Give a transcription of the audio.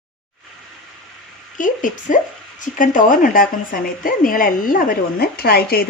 ഈ tips chicken തോരൻ ഉണ്ടാക്കുന്ന സമയത്ത് നിങ്ങളെല്ലാവരും ഒന്ന് ട്രൈ ചെയ്ത്.